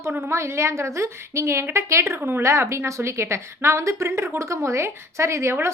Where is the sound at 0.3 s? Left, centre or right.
Right.